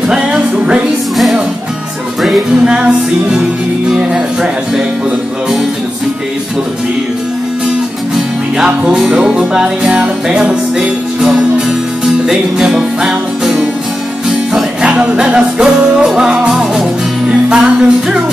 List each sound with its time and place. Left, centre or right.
0.1 s music: centre
2.5 s music: centre
8.6 s music: centre